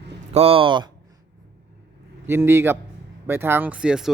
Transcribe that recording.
ก็ ยินดีกับไปทางเสี่ยสุ